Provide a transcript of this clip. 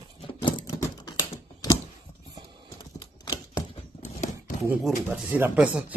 Kunguru, ati sina pesa.